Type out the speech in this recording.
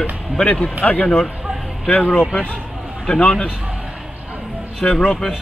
Mbretit Agenor të Evropës, të nanës së Evropës.